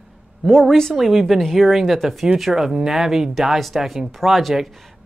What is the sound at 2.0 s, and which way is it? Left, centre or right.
Speech, centre.